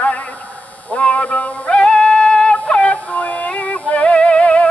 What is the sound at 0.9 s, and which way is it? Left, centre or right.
Synthetic singing, left.